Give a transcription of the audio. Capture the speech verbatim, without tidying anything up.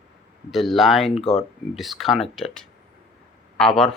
The line got disconnected. আবার।